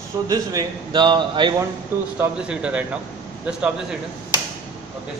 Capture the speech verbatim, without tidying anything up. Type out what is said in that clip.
So this way, the I want to stop this heater right now. Just stop this heater. Okay.